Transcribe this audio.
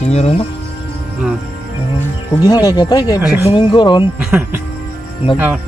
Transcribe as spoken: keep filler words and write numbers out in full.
Senior ano? Ah. Uh, kugihan kay katay kay bisag Domingo ron. Nag Ah.